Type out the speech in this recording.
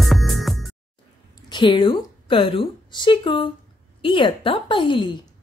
खेळू, करू, शिकू. इयत्ता पहिली.